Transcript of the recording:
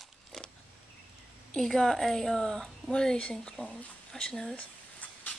You got a, what are these things called? I should know this.